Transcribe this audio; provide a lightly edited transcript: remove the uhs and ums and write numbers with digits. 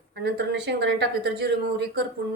आणि नंतर शेंगदाणे टाकले तर जिरे मोहरी करपून.